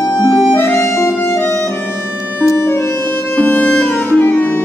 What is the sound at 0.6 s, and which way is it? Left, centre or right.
Music, left.